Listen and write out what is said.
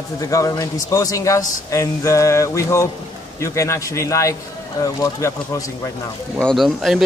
The government is posing us, and we hope you can actually like what we are proposing right now. Well done.